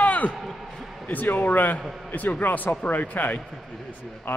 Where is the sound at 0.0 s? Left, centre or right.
Left.